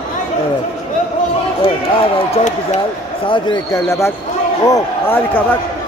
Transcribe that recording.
Evet. Evet, aferin, çok güzel. Sağ direklerle bak. O harika bak.